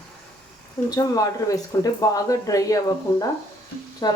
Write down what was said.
కొంచెం వాటర్ వేసుకుంటే బాగా డ్రై అవ్వకుండా చాలా.